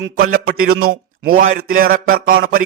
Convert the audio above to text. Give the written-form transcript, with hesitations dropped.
കൊല്ലപ്പെട്ടിരുന്നു. 3000-ലേറെ പേർക്കാണ്.